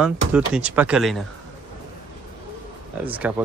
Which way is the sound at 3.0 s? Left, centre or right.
Centre.